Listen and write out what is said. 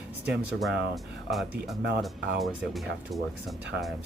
Stems around the amount of hours that we have to work sometimes.